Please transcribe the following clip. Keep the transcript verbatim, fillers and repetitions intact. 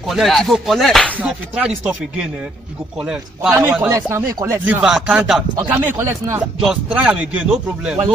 Collect, you go collect. If you try this stuff again, eh, you go collect. Oga, make collect now, make collect now. Leave am, calm down. Oga, make collect now. Just try am again, no problem. No.